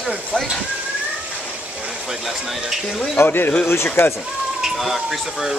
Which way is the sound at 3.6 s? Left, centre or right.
Left.